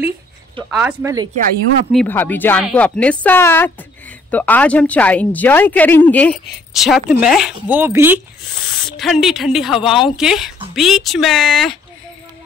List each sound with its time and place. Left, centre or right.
0.7 s speech: centre
1.9 s speech: centre